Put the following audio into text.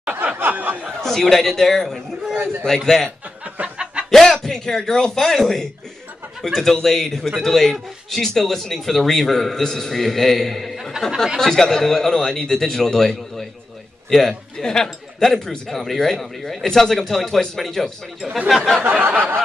See what I did there? I went like that. Yeah, pink-haired girl, finally! With the delayed. She's still listening for the reverb. This is for you. Hey. She's got the delay. Oh, no, I need the digital delay. Yeah. That improves the comedy, right? It sounds like I'm telling twice as many jokes.